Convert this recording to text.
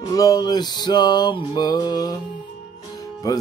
Lonely summer. But